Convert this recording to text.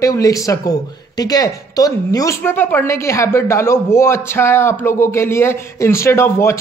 लिख सको, ठीक है। तो न्यूज़पेपर पढ़ने की हैबिट डालो, वो अच्छा है आप लोगों के लिए, इंस्टेड ऑफ watching.